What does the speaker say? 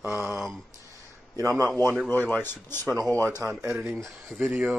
You know, I'm not one that really likes to spend a whole lot of time editing video.